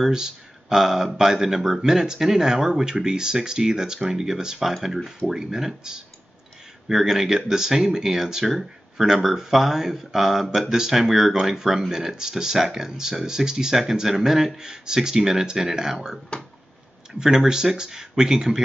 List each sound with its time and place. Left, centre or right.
0.0 s speech: centre